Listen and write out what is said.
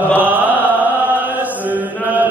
Abbas.